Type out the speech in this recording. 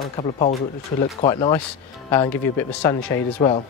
A couple of poles which would look quite nice and give you a bit of a sunshade as well.